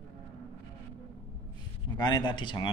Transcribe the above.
Makanya tadi jangan.